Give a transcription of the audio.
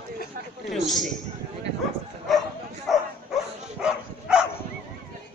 Ruse.